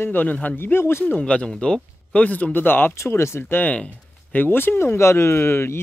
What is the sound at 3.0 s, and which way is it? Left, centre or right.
Speech, left.